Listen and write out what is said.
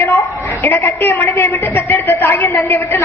என்னை கட்டிய மனைவியை விட்டு பெற்றெடுத்த தாயின் தந்தையை விட்டு.